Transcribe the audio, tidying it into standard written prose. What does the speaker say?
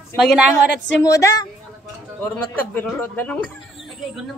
Maginango adat si Muda. Or mata birulod na nung.